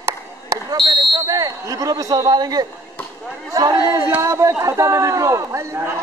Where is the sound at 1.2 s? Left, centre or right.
Right.